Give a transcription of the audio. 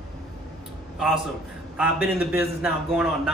Awesome. I've been in the business now going on